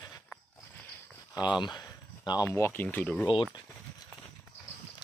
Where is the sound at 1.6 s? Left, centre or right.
Left.